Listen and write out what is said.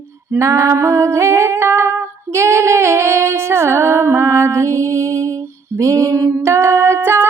नाम घेता गेले समाधी. भिंत.